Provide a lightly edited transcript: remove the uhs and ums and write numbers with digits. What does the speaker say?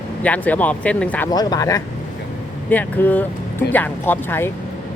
ยางเสือหมอบเส้นหนึ่ง300กว่าบาทนะ เนี่ยคือทุกอย่างพร้อมใช้